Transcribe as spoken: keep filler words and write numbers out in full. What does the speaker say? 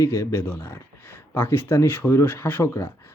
বেদনার। পাকিস্তানি স্বৈর শাসকরা।